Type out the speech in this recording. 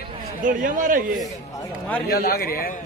धोलिया मारा ये। मार लिया लाग रहा है।